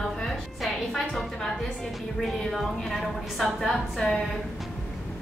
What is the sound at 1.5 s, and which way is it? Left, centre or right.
Music, centre.